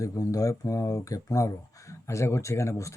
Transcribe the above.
গুণ দেওয়া হয় 15 কে 15। আশা করছি এখানে বুঝতে।